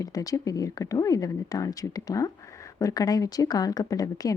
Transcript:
எடுத்தாச்சு. இப்போ இது இருக்கட்டும். இதை வந்து தாளித்து விட்டுக்கலாம். ஒரு கடாய் வச்சு 1/4 கப் அளவுக்கு.